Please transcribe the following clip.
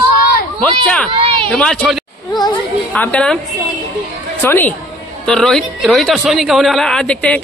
बहुत अच्छा, रुमाल छोड़ दे। आपका नाम? सोनी। तो रोहित और सोनी का होने वाला आज देखते हैं।